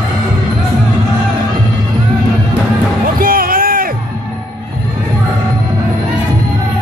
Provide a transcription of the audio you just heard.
Encore, allez!